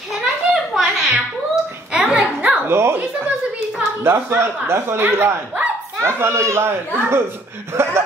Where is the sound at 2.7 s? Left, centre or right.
Right.